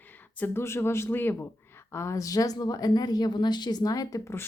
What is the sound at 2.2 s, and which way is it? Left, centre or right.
Speech, left.